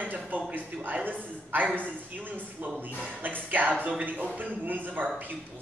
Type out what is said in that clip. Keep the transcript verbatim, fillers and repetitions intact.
Into focus through irises, irises healing slowly, like scabs over the open wounds of our pupils.